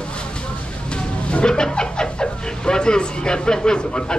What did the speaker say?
我这个时间点为什么他？